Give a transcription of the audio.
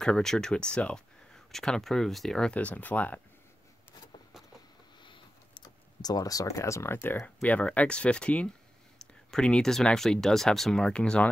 Curvature to itself, which kind of proves the Earth isn't flat. It's a lot of sarcasm right there. We have our X15. Pretty neat. This one actually does have some markings on.